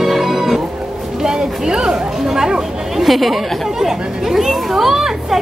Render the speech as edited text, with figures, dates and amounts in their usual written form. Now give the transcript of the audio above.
Then it's you, no matter what. You're so